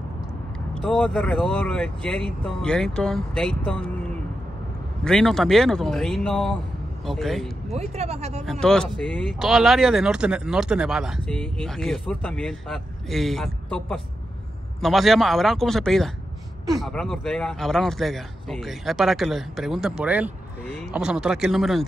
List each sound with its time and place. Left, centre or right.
0.7 s speech: centre
5.0 s speech: centre
7.7 s speech: right
8.5 s speech: centre